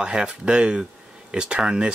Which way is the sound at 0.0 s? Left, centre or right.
Centre.